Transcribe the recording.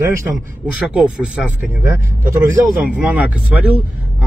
Знаешь, там Ушаков из Саскани, да, который взял там в Монако, свалил,